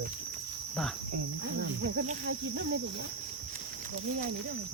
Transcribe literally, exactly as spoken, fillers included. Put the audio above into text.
บ่ เออ เพิ่นมาถ่ายคลิปนำในลูกเนาะ บอกง่ายๆนี่เด้อ